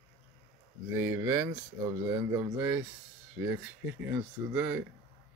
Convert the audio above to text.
The events of the end of days we experience today.